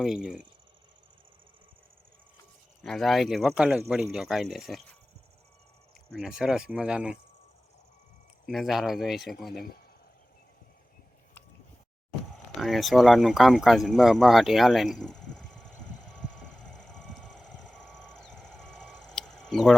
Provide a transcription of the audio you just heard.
આવી ગયું. આ જાય એટલે વકલ જ પડી ગયો કાયદેસર. અને સરસ મજાનો નજારો જોઈ શકો તમે. અહીંયા સોલારનું કામકાજ બહાટી હાલે. ઘોડા.